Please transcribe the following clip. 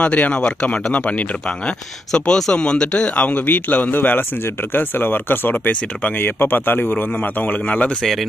மாதிரியான ஒர்க்கை மட்டும்தான் பண்ணிட்டு இருப்பாங்க. ஸோ பர்சம் வந்துட்டு அவங்க வீட்டில் வந்து வேலை செஞ்சுட்டு இருக்க சில ஒர்க்கர்ஸோட பேசிகிட்டு இருப்பாங்க. எப்போ பார்த்தாலும் இவர் வந்து மற்றவங்களுக்கு நல்லது செய்கிறேன்னு.